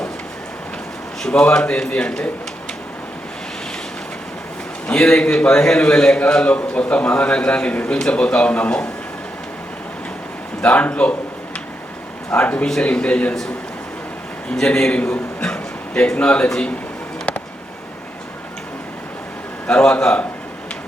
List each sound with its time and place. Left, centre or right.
1.3 s a man's voice: centre
4.9 s a man's voice: centre
10.6 s a man's voice: left
12.3 s a man's voice: left
14.5 s a man's voice: centre
19.6 s a man's voice: centre